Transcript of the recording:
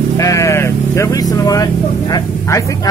The reason why I think.